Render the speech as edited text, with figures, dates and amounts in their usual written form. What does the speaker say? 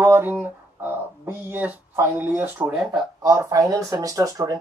You are in BA final year student or final semester student.